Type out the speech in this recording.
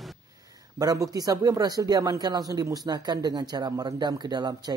Barang bukti sabu yang berhasil diamankan langsung dimusnahkan dengan cara merendam ke dalam